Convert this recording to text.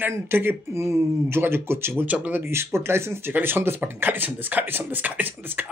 থেকে যোগাযোগ করছে, বলছে আপনাদের স্পোর্ট লাইসেন্স, খালি সন্দেশ পাঠান, খালি সন্দেশ, খালি সন্দেশ, খালি সন্দেশ।